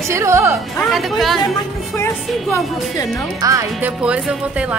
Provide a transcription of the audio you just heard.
Tirou. Ah, pois é, mas não foi assim igual a você, não. Ah, e depois eu voltei lá.